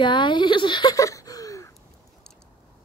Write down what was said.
Guys.